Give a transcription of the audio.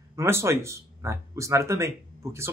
Não é só isso, né? O cenário também, porque são